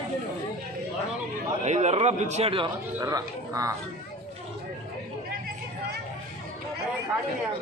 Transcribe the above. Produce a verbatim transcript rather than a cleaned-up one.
भाई जरा पीछे हट जाओ जरा। हाँ।